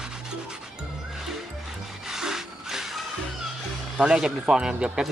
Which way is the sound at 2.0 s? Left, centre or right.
Centre.